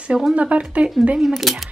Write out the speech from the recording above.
Segunda parte de mi maquillaje.